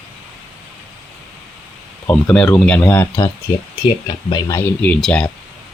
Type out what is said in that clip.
ผมก็ไม่รู้เหมือนกันว่าถ้าเทียบกับใบไม้อื่นๆจะ